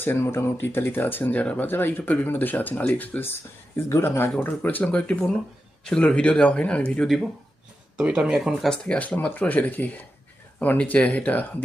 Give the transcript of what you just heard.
আছেন, মোটামুটি ইতালিতে আছেন যারা, বা যারা ইউরোপের বিভিন্ন দেশে আছেন, AliExpress is good. আমি আগে অর্ডার করেছিলাম কয়েকটি পণ্য, সেগুলোর ভিডিও দেওয়া হয়নি, আমি ভিডিও দিব। তবে এটা আমি এখন কাছ থেকে আসলাম মাত্র, এসে দেখি আমার নিচে এটা।